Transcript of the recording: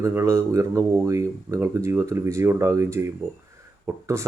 നിങ്ങൾ ഉയർന്നു പോവുകയും നിങ്ങൾക്ക് ജീവിതത്തിൽ വിജയം ഉണ്ടാവുകയും ചെയ്യുമ്പോൾ ഒട്ടും.